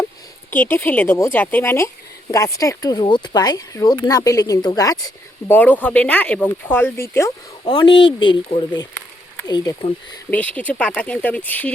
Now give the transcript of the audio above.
কেটে ফেলে দেবো, যাতে মানে গাছটা একটু রোদ পায়। রোদ না পেলে কিন্তু গাছ বড় হবে না এবং ফল দিতেও অনেক দেরি করবে। এই দেখুন, বেশ কিছু পাতা কিন্তু আমি ছিঁড়ে।